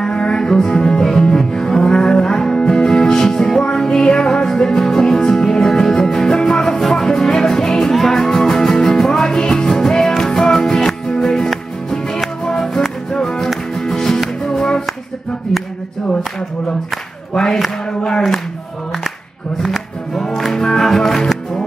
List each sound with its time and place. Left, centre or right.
0.0 s music: left
7.9 s music: centre
19.6 s music: centre
20.2 s music: centre